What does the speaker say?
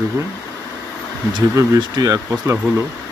দেখুন ঝেপে বৃষ্টি এক পশলা হলো।